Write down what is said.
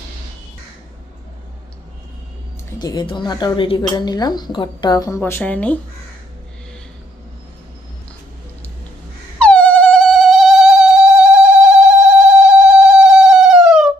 এদিকে ধুনাটাও রেডি করে নিলাম, ঘরটা এখন বসায় নিই।